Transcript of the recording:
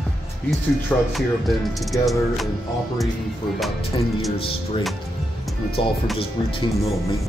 These two trucks here have been together and operating for about 10 years straight. And it's all for just routine little maintenance.